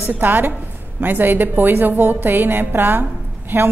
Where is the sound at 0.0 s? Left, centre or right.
Right.